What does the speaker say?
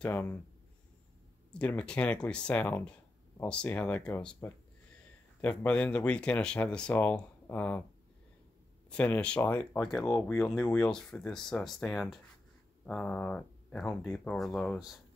Get it mechanically sound. I'll see how that goes. But definitely by the end of the weekend, I should have this all finished. I'll get little new wheels for this stand at Home Depot or Lowe's.